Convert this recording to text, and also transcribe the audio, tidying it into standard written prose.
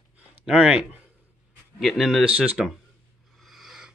All right, getting into the system.